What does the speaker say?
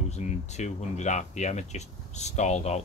200 RPM, it just stalled out.